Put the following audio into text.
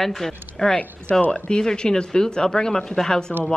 All right, so these are Chino's boots. I'll bring them up to the house and we'll